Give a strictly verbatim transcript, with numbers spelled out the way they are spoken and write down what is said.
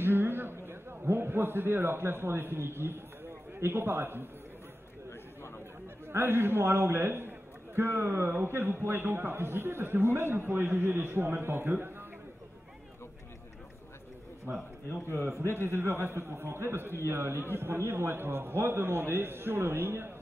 Juges vont procéder à leur classement définitif et comparatif. Un jugement à l'anglaise que, auquel vous pourrez donc participer, parce que vous-même vous pourrez juger les chevaux en même temps qu'eux. Voilà. Et donc il euh, faut bien que les éleveurs restent concentrés parce que euh, les dix premiers vont être redemandés sur le ring.